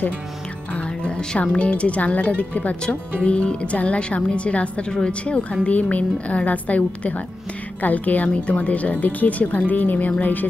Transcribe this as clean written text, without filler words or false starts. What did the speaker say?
আর সামনে যে জানলাটা দেখতে পাচ্ছ, ওই জানলার সামনে যে রাস্তাটা রয়েছে ওখান দিয়ে মেন রাস্তায় উঠতে হয়। কালকে আমি তোমাদের দেখিয়েছি, ওখান দিয়েই নেমে আমরা এসেছি।